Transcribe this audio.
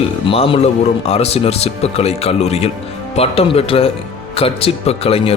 மாமல்லபுரம் அரசினர் சிற்பக்கலை கல்லூரியில் பட்டம் பெற்ற கற்சிற்ப கலைஞர்.